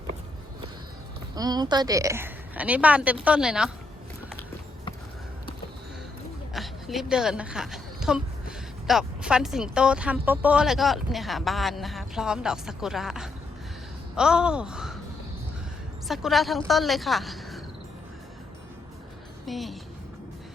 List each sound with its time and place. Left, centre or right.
1.4 s a woman's voice: centre
6.5 s a woman's voice: centre
16.0 s a woman's voice: centre
19.5 s a woman's voice: centre